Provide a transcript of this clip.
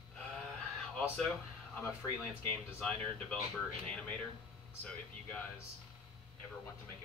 Also, I'm a freelance game designer, developer, and animator. So if you guys ever want to make